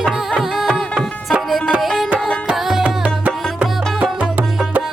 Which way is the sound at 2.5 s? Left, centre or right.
Centre.